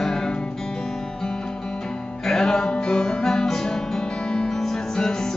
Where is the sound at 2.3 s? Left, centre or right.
Centre.